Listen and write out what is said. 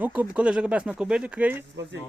Ну, коли жеребець на кобилі криє.